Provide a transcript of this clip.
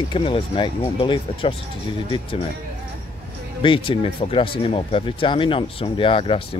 Camilla's, mate, you won't believe the atrocities he did to me. Beating me for grassing him up. Every time he nonce somebody, I grassed him.